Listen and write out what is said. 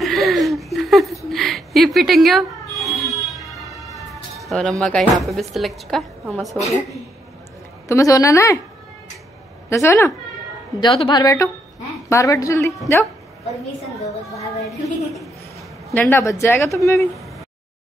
ये पिटेंगे आप। और अम्मा का यहाँ पे बिस्तर लग चुका है, अम्मा सो रही है। तुम्हें सोना ना है? ना सोना? जाओ तो बाहर बैठो, बाहर बैठो जल्दी जाओ। परमिशन दो बस बाहर बैठने। डंडा बच जाएगा तुम्हें भी।